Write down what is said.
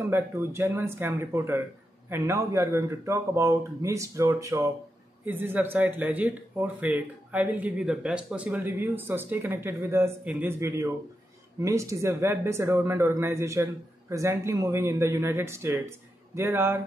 Welcome back to Genuine Scam Reporter, and now we are going to talk about Meest.shop. Is this website legit or fake? I will give you the best possible review, so stay connected with us in this video. Meest is a web-based adornment organization presently moving in the United States. There are